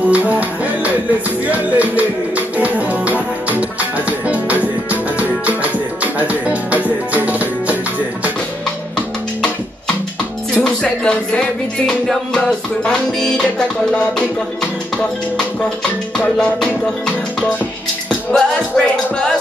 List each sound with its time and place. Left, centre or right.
0.1 s music: right
6.1 s music: right
8.9 s music: centre
16.2 s music: centre
18.3 s music: centre